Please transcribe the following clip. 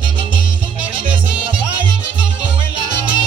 La gente de San Rafael, Coahuila.